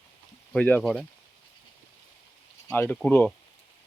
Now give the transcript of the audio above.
হয়ে যাওয়ার পরে। আর একটু কুড়ো।